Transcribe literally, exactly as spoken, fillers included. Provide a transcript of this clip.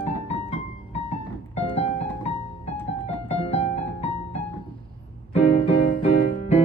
(no speech)